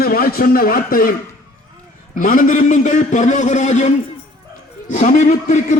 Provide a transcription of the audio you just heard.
வாய் சொன்ன வார்த்தை, மனம் திரும்புங்கள், பரலோகராஜ்யம் சமீபத்திற்கு.